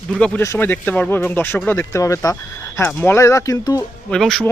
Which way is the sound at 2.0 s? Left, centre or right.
Left.